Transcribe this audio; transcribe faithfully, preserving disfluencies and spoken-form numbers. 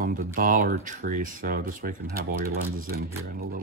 From the Dollar Tree, so this way you can have all your lenses in here and a little.